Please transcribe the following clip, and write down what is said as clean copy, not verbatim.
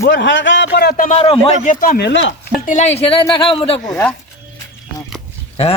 બોર હળગા પર તમારો મોય જેતા મેલો. લાઈ શેરાઈ ના ખાવ મોટા. હે?